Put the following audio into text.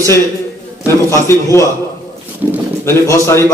से मैं मुखातिब हुआ, मैंने बहुत सारी।